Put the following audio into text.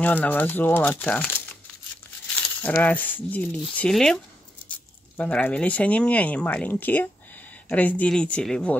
Золота разделители. Понравились они мне, они маленькие. Разделители. Вот.